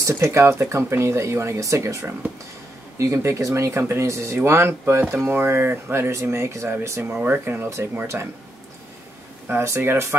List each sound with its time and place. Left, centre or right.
0.1 s speech: right
7.0 s speech: right
9.5 s speech: right